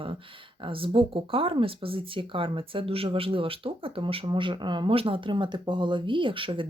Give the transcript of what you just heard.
З боку карми, з позиції карми, це дуже важлива штука, тому що можна отримати по голові, якщо від.